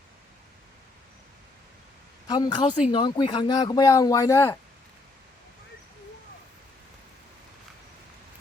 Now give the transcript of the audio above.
ทำเข้าสิ่งน้องคุยครั้งหน้าก็ไม่เอาไว้แน่